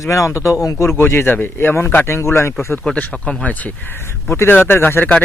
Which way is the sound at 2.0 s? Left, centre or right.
Left.